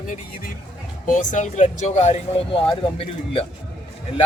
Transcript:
രീതിയിൽ പേഴ്സണൽ ഗ്രഡ്ജോ കാര്യങ്ങളോ ഒന്നും ആര് തമ്മിലും ഇല്ല.